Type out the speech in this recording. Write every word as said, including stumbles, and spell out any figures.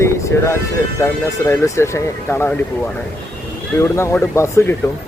Shivraj terminus railway station കാണാൻ വേണ്ടി പോവാണ്. അപ്പോൾ ഇവിടുന്ന് അങ്ങോട്ട് ബസ് കിട്ടും.